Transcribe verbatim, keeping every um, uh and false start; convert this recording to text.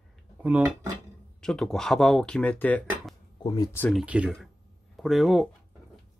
このちょっとこう幅を決めて、こうみっつに切る。これを。